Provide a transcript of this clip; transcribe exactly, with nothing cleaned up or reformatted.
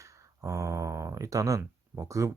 어, 일단은 뭐 그.